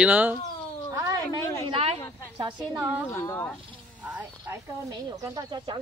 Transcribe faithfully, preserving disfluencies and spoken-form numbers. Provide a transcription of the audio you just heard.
呢？哎，美女来，小心哦。来来，各位美女，我跟大家讲。